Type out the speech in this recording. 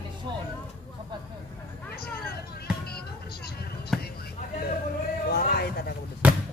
Suara itu ada.